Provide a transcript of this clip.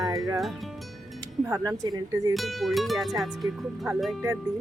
আর ভাবলাম চ্যানেলটা যেহেতু পড়েই আছে, আজকে খুব ভালো একটা দিন।